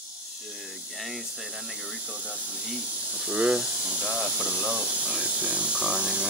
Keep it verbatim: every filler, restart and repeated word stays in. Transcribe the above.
Shit, gang say that nigga Rico got some heat. For real? On God, for the love. Alright, man, call nigga.